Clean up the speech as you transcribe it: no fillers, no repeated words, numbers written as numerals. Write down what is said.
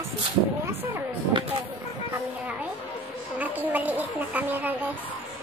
Asa naman folder kamera eh. Ang aking maliit na kamera, guys.